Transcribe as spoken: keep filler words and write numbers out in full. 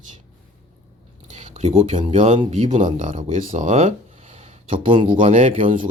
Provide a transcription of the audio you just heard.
그리고 변변 미분한다라고 했어. 적분 구간의 변수가.